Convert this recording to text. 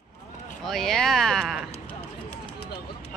Oh yeah.